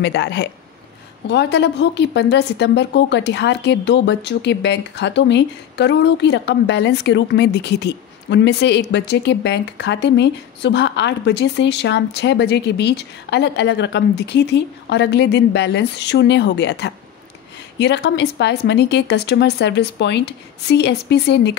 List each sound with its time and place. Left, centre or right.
0.0 s a woman's voice: left